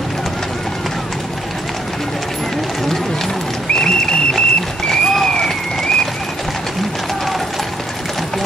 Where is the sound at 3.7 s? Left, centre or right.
Left.